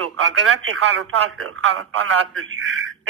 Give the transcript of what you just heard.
Գնացի խանութպան ասեց։